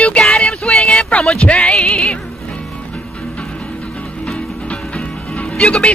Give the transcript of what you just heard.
You got him swinging from a chain. You could be